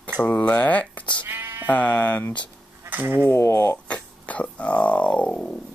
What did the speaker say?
Collect and walk. Oh.